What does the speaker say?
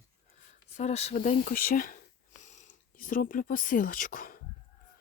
Зараз швиденько ще і зроблю посилочку.